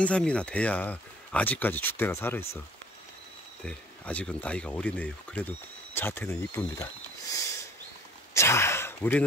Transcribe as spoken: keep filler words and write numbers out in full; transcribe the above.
산삼이나 돼야 아직까지 죽대가 살아있어. 네, 아직은 나이가 어리네요. 그래도 자태는 이쁩니다. 자, 우리는.